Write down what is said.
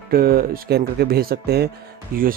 Scan करके भेज सकते हैं।